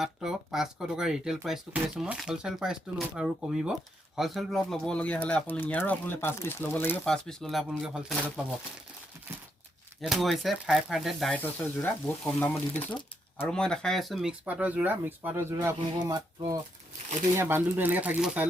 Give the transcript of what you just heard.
মাত্ৰ 500 টকা ৰিটেইল প্ৰাইচটো কৈ আছোঁ মই। হ'লচেল প্ৰাইচটো আৰু কমিব। হ'লচেলত ল'বলগীয়া হ'লে আপোনালোকে ইয়াৰো আপোনালোকে 5 পিচ ল'ব লাগিব। 5 পিচ ল'লে আপোনালোকে হ'লচেল ৰেটত পাব। এইটো হৈছে 500 ডাইটছৰ যোৰা, বহুত কম দামত দি দিছোঁ। আৰু মই দেখাই আছোঁ মিক্স পাটৰ যোৰা। মিক্স পাটৰ যোৰা আপোনালোকৰ মাত্ৰ এইটো ইয়াৰ বান্দোলটো এনেকৈ থাকিব, চাই।